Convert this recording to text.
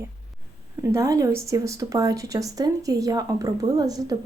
Далі ось ці виступаючі частинки я обробила за допомогою.